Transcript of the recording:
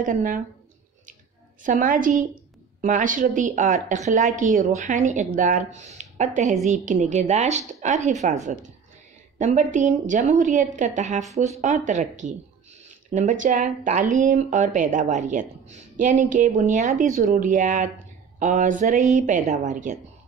करना। समाजी, माशरती और अखलाकी रूहानी इक़दार और तहज़ीब की निगहदाश्त और हिफाजत। नंबर 3, जमहूरियत का तहफ़्फ़ुज़ और तरक्की। नंबर 4, तालीम और पैदावारियत, यानी कि बुनियादी ज़रूरियात और ज़रई पैदावारियत।